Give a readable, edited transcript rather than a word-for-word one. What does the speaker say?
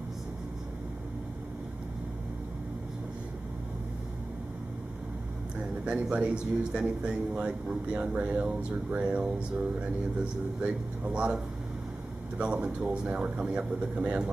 And if anybody's used anything like Ruby on Rails or Grails or any of those, a lot of development tools now are coming up with a command